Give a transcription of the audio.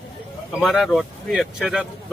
અમારા રોટરી અક્ષર.